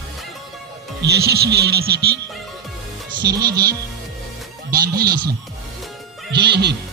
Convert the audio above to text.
यशस्वी होण्यासाठी सर्वजण बांधील असू. जय हिंद.